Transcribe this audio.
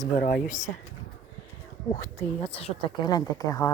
Збираюся. Ух ти, а це що таке? Глянь, таке гарне.